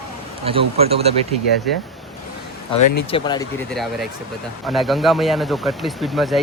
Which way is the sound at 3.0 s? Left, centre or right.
Centre.